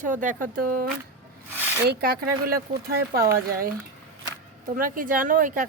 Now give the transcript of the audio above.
দেখো তো এই কাঁকড়াগুলো কোথায় পাওয়া যায়, তোমরা কি জানো এই?